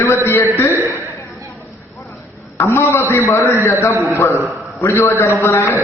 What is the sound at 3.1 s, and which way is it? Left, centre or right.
A man's voice, left.